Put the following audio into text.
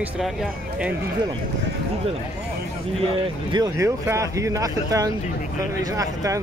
Ja, en die wil hem. Die wil hem. Die wil heel graag hier in de achtertuin. Er is een achtertuin.